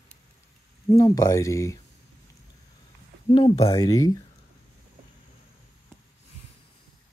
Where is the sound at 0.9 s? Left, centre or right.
Centre.